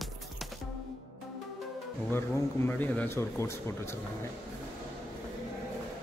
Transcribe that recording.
ஒவ்வொரு ரூமுக்கு முன்னாடி ஏதாச்சும் ஒரு கோட்ஸ் போட்டு வச்சுருக்காங்க.